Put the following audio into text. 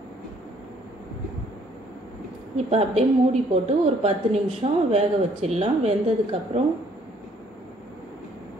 இப்போ அப்படியே மூடி போட்டு ஒரு 10 நிமிஷம் வேக வச்சிடலாம். வெந்ததுக்கப்புறம்.